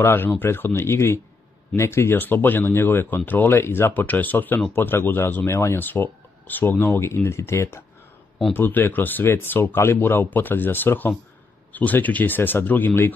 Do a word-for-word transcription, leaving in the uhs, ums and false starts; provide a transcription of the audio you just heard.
Poražen u prethodnoj igri, Necrid je oslobođen od njegove kontrole i započeo je sopstvenu potragu za razumevanjem svo, svog novog identiteta. On putuje kroz svet Soul Calibura u potrazi za svrhom, susrećući se sa drugim likovima.